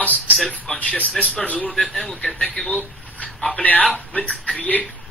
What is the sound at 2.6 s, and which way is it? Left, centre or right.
Speech, centre.